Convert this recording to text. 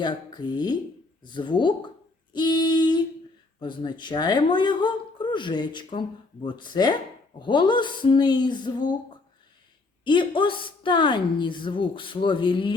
Який звук І? Позначаємо його кружечком, бо це голосний звук. І останній звук в слові.